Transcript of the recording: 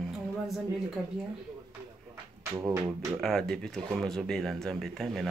Ngolo Nzambe eleka bien. Ah, depuis tokomi ozobela Nzambe te, mais.